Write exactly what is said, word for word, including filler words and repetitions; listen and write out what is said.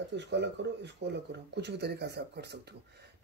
तो इसको अलग करो, इसको अलग करो, कुछ भी तरीका से आप कर सकते हो।